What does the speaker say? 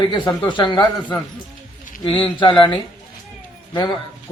సంతోషంగా వినియోగించాలని మేము.